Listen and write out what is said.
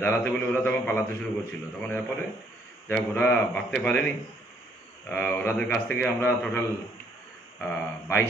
দাঁড়াতে বলে ওরা তখন পালাতে শুরু করছিল। তখন এরপরে যাক ওরা ভাগতে পারেনি। ওনাদের কাছ থেকে আমরা টোটাল 22।